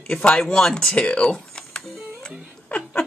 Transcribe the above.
If I want to.